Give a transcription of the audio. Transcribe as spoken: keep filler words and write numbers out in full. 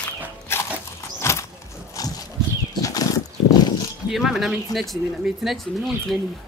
Bie ma me na mentena akyiri me na metena akyiri me ne wo ntena anim.